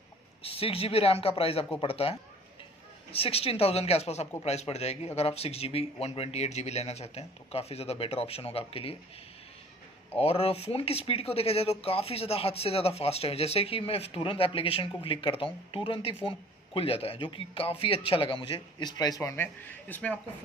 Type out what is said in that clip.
6 GB RAM का price आपको पड़ता है 16,000 के आसपास आपको प्राइस पड़ जाएगी। अगर आप 6 GB 128 GB लेना चाहते हैं तो काफ़ी ज़्यादा बेटर ऑप्शन होगा आपके लिए। और फ़ोन की स्पीड को देखा जाए तो काफ़ी ज़्यादा हद से ज़्यादा फास्ट है। जैसे कि मैं तुरंत एप्लीकेशन को क्लिक करता हूँ, तुरंत ही फ़ोन खुल जाता है, जो कि काफ़ी अच्छा लगा मुझे इस प्राइस पॉइंट में। इसमें आपको।